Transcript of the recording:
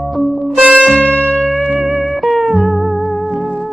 (no speech)